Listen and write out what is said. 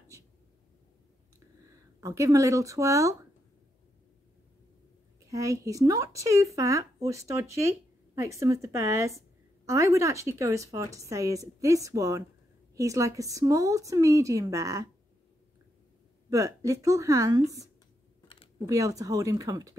I'll give him a little twirl. Okay, he's not too fat or stodgy like some of the bears. I would actually go as far to say is this one, he's like a small to medium bear, but little hands will be able to hold him comfortably.